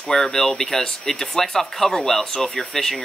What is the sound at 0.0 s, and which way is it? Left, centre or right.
Speech, left.